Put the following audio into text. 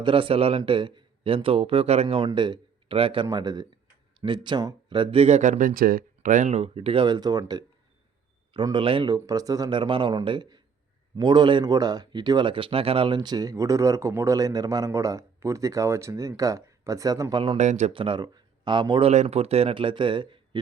మద్రాసు వెళ్ళాలంటే ఎంతో ఉపయోగకరంగా ఉండే ట్రాక్ అన్నమాట ఇది. నిత్యం రద్దీగా కనిపించే ట్రైన్లు ఇటుగా వెళ్తూ ఉంటాయి. 2 లైన్లు ప్రస్తుతం నిర్మాణంలో ఉన్నాయి. మూడో లైన్ కూడా ఇటీవల కృష్ణా కెనాల్ నుంచి గూడూరు వరకు మూడో లైన్ నిర్మాణం కూడా పూర్తి కావచ్చింది. ఇంకా 10% పనులు ఉన్నాయని చెప్తున్నారు. ఆ మూడో లైన్ పూర్తి అయినట్లయితే.